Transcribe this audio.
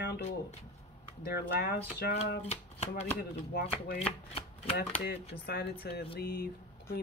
Handled their last job. Somebody could have walked away, left it, decided to leave. Queen.